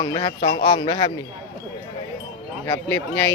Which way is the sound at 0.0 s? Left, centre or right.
Centre.